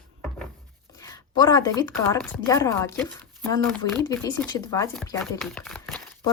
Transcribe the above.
Порада від карт для раків на новий 2025 рік.